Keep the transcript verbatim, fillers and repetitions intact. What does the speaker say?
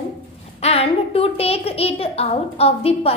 And to take it out of the